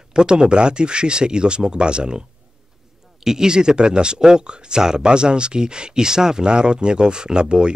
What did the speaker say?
Potom obrativši se idosmo k Bazanu. I izide pred nas Og, car Bazanski, i sav narod njegov na boj.